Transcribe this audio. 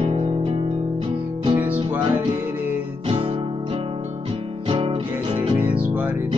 Just what it is. Yes, it is what it